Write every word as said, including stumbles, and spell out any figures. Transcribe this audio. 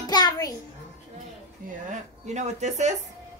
Battery. Yeah. You know what this is?